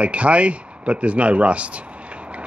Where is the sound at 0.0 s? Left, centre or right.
Right.